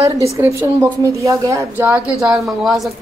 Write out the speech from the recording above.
Description box में दिया गया है, आप जाके जार मंगवा सकते।